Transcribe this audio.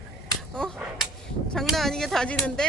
어? 장난 아니게 다지는데?